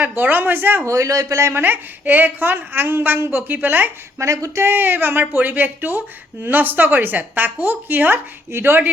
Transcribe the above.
গৰম হৈছে, হৈ লৈ পেলাই মানে এইখন আং বাং বকি পেলাই মানে গোটেই আমাৰ পৰিৱেশটো নষ্ট কৰিছে। তাকো কিহত ঈদৰ।